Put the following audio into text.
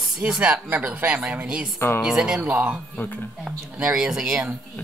He's not a member of the family. I mean, he's an in-law. Okay. And there he is again.